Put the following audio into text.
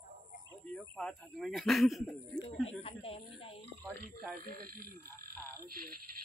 ดีแล้วฟ้าทันไหมงั้น ดูไอ้คันแดงไม่ได้ พอยิ่งใจพี่ก็ยิ่งหาไม่เจอ